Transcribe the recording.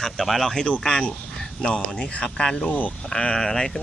ครับแต่ว่าเราให้ดูก้านหน่อนี่ครับก้านลูกอะไรขึ้น